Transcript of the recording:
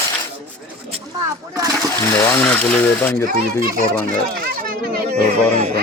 இந்த வாங்கின கொழுவை தான் இங்கே தூக்கி தூக்கி போடுறாங்க. இதோ பாருங்கள்.